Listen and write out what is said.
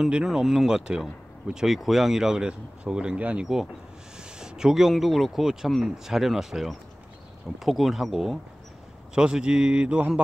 데는 없는 것 같아요. 뭐 저희 고향이라 그래서 그런 게 아니고 조경도 그렇고 참 잘 해놨어요. 포근하고 저수지도 한.